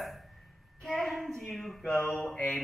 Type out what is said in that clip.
Can you go and